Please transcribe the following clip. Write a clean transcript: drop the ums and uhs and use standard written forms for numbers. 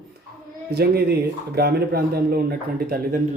నిజంగా ఇది గ్రామీణ ప్రాంతంలో ఉన్నటువంటి తల్లిదండ్రులు.